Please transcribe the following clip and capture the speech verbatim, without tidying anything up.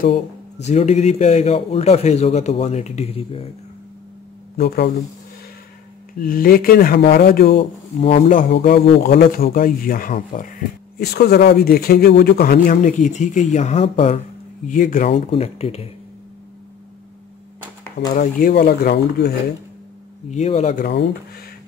तो zero degree पे आएगा, उल्टा फेज़ होगा तो one eighty degree पे आएगा, नो प्रॉब्लम। लेकिन हमारा जो मामला होगा वो गलत होगा यहाँ पर। इसको ज़रा अभी देखेंगे, वो जो कहानी हमने की थी कि यहाँ पर ये ग्राउंड कनेक्टेड है, हमारा ये वाला ग्राउंड जो है, ये वाला ग्राउंड।